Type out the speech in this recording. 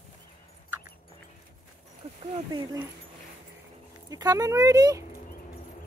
Good girl, Bailey. You coming, Rudy?